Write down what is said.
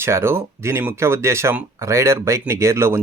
దీని ముఖ్య ఉద్దేశం రైడర్ బైక్ని గేర్లో.